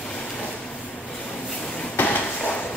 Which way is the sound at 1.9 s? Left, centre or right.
Left.